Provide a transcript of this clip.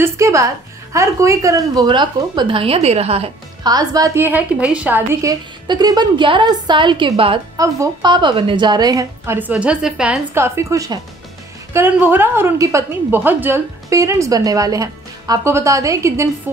जिसके बाद हर कोई करण वोहरा को बधाइयां दे रहा है। खास बात यह है कि भाई शादी के तकरीबन 11 साल के बाद अब वो पापा बनने जा रहे हैं और इस वजह से फैंस काफी खुश हैं। करण वोहरा और उनकी पत्नी बहुत जल्द पेरेंट्स बनने वाले हैं। आपको बता दें कि दिन।